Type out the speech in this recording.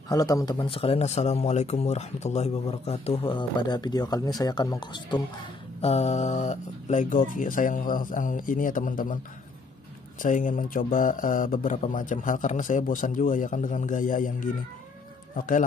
Halo teman-teman sekalian, assalamualaikum warahmatullahi wabarakatuh. Pada video kali ini saya akan mengkostum Lego saya yang ini ya teman-teman. Saya ingin mencoba beberapa macam hal karena saya bosan juga ya kan dengan gaya yang gini. Oke,